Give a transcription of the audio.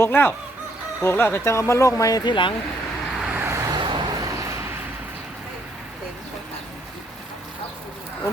ลูกแล้ว ปลูกแล้วก็จะเอามาลงใหม่ทีหลัง เต็มคนตัด